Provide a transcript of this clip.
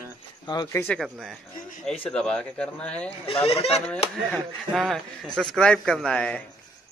हाँ, कैसे करना है? ऐसे दबा के करना है लाल बटन में। हाँ, सब्सक्राइब करना है।